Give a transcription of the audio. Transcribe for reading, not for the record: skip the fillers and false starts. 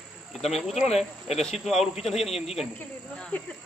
એ તમે ઉતરો ને એટલે સીધું આવડું કિચન થઈ જાય ને, એ નીકળી મૂકો.